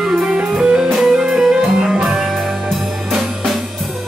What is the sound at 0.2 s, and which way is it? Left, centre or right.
Music, centre.